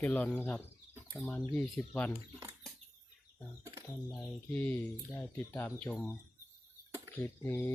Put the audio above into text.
แกลลอนครับ ประมาณ 20 วัน ท่านใดที่ได้ติดตามชม คลิปนี้